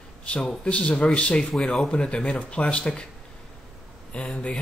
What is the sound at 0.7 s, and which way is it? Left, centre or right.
Speech, left.